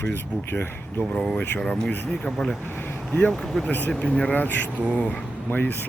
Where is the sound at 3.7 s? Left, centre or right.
Left.